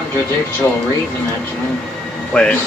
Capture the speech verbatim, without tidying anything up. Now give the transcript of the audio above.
Judicial reason, actually. Wait.